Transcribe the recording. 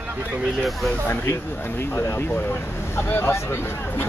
Die Familie Ein Riese, ein Riese, ein Riese. Außer.